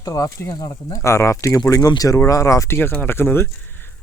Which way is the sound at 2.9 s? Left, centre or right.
Left.